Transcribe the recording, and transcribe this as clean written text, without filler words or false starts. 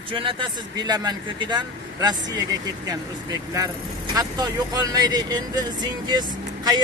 Jo'natasiz bilaman ko'kidan Rossiyaga ketgan o'zbeklar. Hatto yo'qolmaydi endi izingiz.